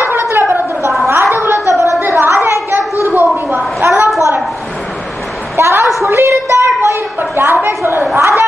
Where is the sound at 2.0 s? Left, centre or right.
Right.